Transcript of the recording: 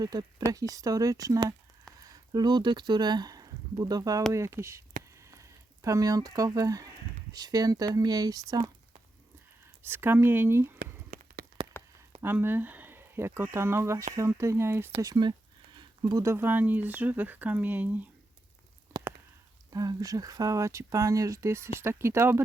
Te prehistoryczne ludy, które budowały jakieś pamiątkowe, święte miejsca z kamieni, a my, jako ta nowa świątynia, jesteśmy budowani z żywych kamieni. Także chwała Ci, Panie, że Ty jesteś taki dobry.